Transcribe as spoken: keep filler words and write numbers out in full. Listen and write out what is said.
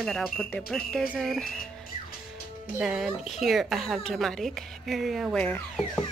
That I'll put their birthdays in. Then here I have dramatic area where.